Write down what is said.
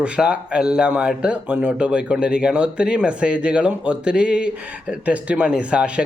എല്ലാമായിട്ട് മുന്നോട്ട് പോയിക്കൊണ്ടിരിക്കുകയാണ്. ഒത്തിരി മെസ്സേജുകളും ഒത്തിരി ടെസ്റ്റിമണി സാക്ഷ്യ.